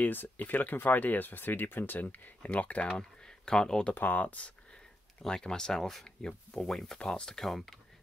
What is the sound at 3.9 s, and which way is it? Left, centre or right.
Speech, left.